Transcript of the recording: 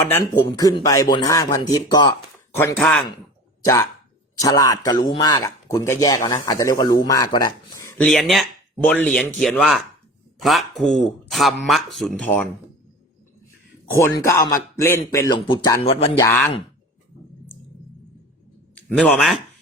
นั้นผมขึ้นไปบนห้างพันทิพย์ก็ค่อนข้างจะฉลาดกับรู้มากอ่ะ คุณก็แยกเอานะ อาจจะเรียกว่ารู้มากก็ได้ เหรียญเนี้ยบนเหรียญเขียนว่า พระครูธรรมสุนทร คนก็เอามาเล่นเป็นหลวงปู่จันทร์วัดวันยาง นึกออกไหม?